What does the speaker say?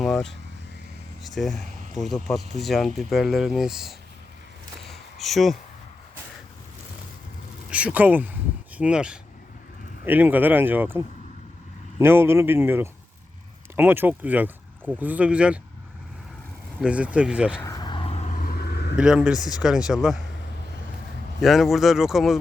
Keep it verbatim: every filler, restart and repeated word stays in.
Var. İşte burada patlıcan, biberlerimiz. Şu şu kavun. Şunlar. Elim kadar anca bakın. Ne olduğunu bilmiyorum. Ama çok güzel. Kokusu da güzel. Lezzeti de güzel. Bilen birisi çıkar inşallah. Yani burada rokamız.